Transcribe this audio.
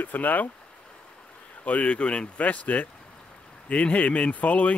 For now, or do you go and invest it in him, in following